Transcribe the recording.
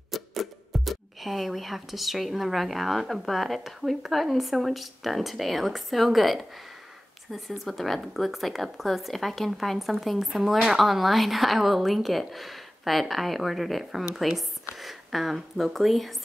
Okay, we have to straighten the rug out, but we've gotten so much done today and it looks so good. So this is what the rug looks like up close. If I can find something similar online, I will link it. But I ordered it from a place locally.